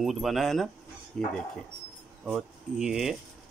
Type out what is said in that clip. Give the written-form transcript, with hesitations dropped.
बना है ना, ये देखिए। और ये।